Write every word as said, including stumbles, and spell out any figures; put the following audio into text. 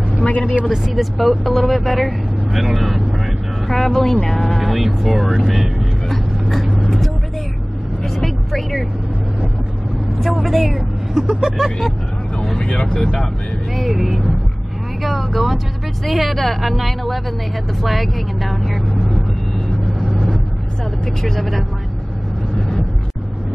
Am I gonna be able to see this boat a little bit better? I don't know. Probably not. Probably not. If you lean forward, maybe, but... It's over there. There's a big freighter. It's over there. Maybe. I don't know. When we get up to the top, maybe. Maybe. Here we go, going through the bridge. They had, uh, on nine eleven, they had the flag hanging down here. Mm. I saw the pictures of it online. Mm-hmm.